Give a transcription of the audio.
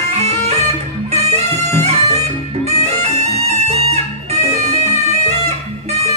(no speech)